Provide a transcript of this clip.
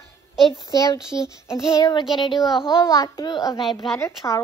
It's Saruchi, and today we're gonna do a whole walkthrough of my brother Charles.